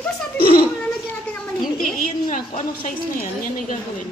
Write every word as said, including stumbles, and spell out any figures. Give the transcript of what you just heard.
Diba sabi mo, lalagyan natin ng maliliit? Hindi, iyan na. Kung anong size na yan, yan ay gagawin.